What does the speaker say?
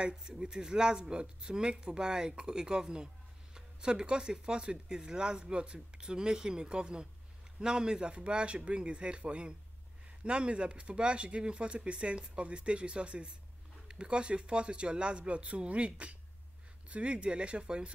With his last blood to make Fubara a governor. So because he fought with his last blood to make him a governor, now means that Fubara should bring his head for him. Now means that Fubara should give him 40% of the state resources because you fought with your last blood to rig the election for him.